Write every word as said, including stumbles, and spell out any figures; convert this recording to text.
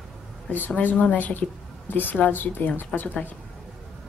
Fazer só mais uma mecha aqui desse lado de dentro. Pode soltar aqui.